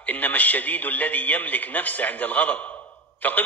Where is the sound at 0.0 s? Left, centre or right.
Left.